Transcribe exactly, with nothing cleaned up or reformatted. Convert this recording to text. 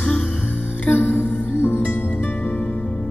사람.